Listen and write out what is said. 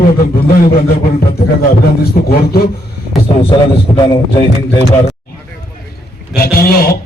బృందాన్ని కూడా అందరూ కూడా ప్రత్యేకంగా అభినందిస్తూ కోరుతూ సెలవు తీసుకుంటాను. జై హింద్, జై భారత్. గతంలో.